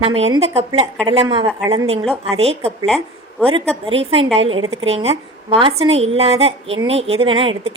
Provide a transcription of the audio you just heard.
நம்ம எந்த கப்பில் கடலை மாவை அளந்தீங்களோ அதே கப்பில் 1 cup refined oil எடுத்துக்கிறீங்க. வாசனை இல்லாத எண்ணெய் எது வேணால் எடுத்துக்கலாம்.